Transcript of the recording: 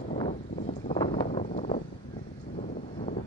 (no speech)